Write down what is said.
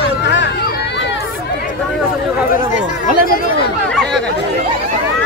Wala mo doon.